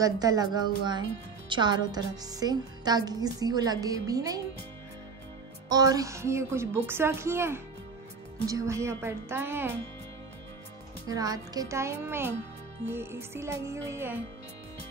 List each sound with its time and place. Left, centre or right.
0.0 s speech: centre
5.7 s speech: centre
11.1 s speech: centre